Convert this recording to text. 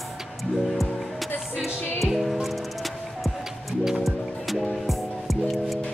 The sushi.